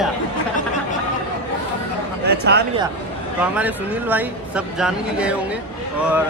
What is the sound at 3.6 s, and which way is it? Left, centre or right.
Speech, centre.